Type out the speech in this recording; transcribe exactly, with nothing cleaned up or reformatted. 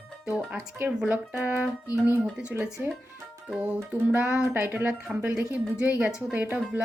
তো আজকের ব্লগটা কী নিয়ে হতে চলেছে, তো তোমরা টাইটেল আর থাম্বনেল দেখে বুঝেই গেছো। তো এটা ব্লগ।